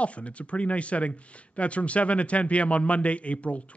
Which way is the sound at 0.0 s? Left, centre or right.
Left.